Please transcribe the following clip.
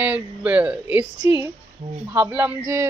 এসছি, ভাবলাম যে।